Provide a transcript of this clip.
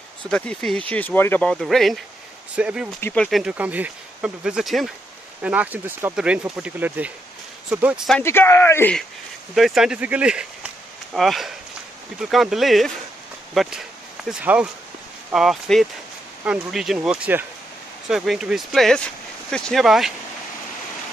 So that if he is worried about the rain, so every people tend to come here, come to visit him and ask him to stop the rain for a particular day. So though it's scientifically, people can't believe, but this is how faith and religion works here. So I'm going to his place, so it's nearby.